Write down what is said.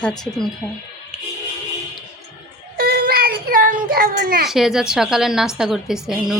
খাচ্ছে, তুমি খাও। শেহজাদ সকালের নাস্তা করতেছে।